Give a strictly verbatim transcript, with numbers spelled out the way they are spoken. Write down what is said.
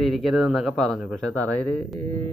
ഇരിക്കരുതെന്നൊക്കെ പറഞ്ഞു. പക്ഷേ തറയിൽ.